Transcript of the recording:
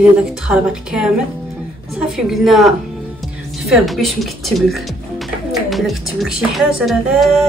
داك التخربيق كامل صافي قلنا شوفي ربي اش مكتب لك، الا كتب لك شي حاجة راه.